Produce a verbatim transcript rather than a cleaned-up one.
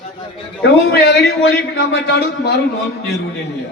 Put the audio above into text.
એવું મેલડી બોલી ના મટાડું તો મારું નામ ડેરું ને લે.